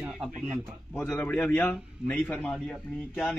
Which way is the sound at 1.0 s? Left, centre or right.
Left.